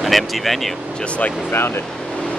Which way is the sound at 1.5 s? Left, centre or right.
Left.